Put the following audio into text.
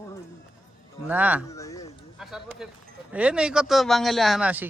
না, এ নেই কত বাঙালি আহান আসি।